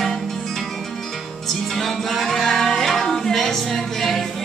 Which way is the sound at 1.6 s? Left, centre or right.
Centre.